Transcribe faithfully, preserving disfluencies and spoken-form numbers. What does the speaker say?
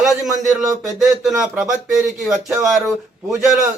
బాలాజీ మందిర్లో పెద్ద ఎత్తున ప్రభాత్ పేరికి వచ్చేవారు. పూజలు.